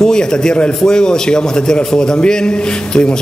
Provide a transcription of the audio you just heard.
Jujuy hasta Tierra del Fuego, llegamos hasta Tierra del Fuego también, estuvimos.